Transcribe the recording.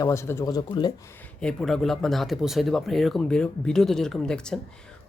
আমার সাথে যোগাযোগ করলে এই প্রোডাক্টগুলো আপনাদের হাতে পৌঁছে দেবো। আপনারা এরকম ভিডিওতে যেরকম দেখছেন।